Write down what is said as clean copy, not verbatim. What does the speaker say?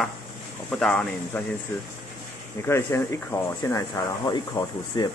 我不打扰你，你专心吃。你可以先一口鲜奶茶，然后一口吐司也。